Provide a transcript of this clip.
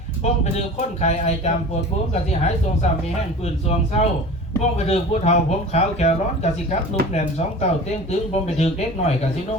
ป้งไปถืกคนไข้ไอจามปวดบวมกะสิหายส่วงซ้ำ มีแฮงฟื้นส่วงเซา ป้งไปถืกผู้เฒ่าผมขาวแข้วหลอนกะสิกลับหนุ่มแน่นสองเต้าเต่งตึง ป้งไปถืกเด็กน้อยกะสิหนุ่